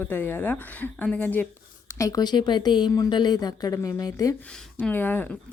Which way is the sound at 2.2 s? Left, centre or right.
Left.